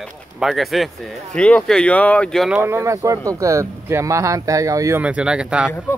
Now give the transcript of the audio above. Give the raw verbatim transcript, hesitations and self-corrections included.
Va que sí. Sí. Sí, es que yo, yo no, no me acuerdo que, que más antes haya oído mencionar que estaba.